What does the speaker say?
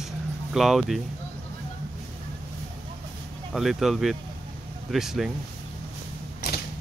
Cloudy, a little bit drizzling.